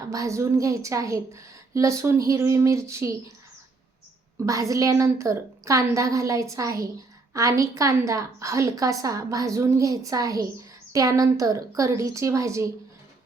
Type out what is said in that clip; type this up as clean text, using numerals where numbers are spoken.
भाजून घ्यायच्या आहेत. लसूण, हिरवी मिरची भाजल्यानंतर कांदा घालायचा आहे आणि कांदा हलकासा भाजून घ्यायचा आहे. त्यानंतर करडीची भाजी.